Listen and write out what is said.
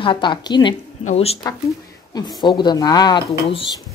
Já tá aqui, né? Hoje tá com um fogo danado, hoje.